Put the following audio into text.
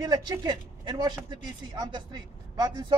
A chicken in Washington DC on the street, but in